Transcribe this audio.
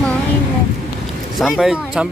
Sampai.